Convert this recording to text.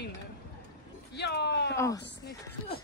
Nu. Ja! Oh. Snyggt.